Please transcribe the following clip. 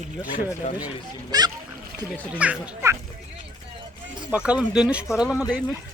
Şöyle bir teleferiğimiz var. Bakalım dönüş paralı mı değil mi?